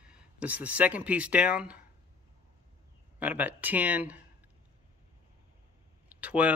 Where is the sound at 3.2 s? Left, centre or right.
Centre.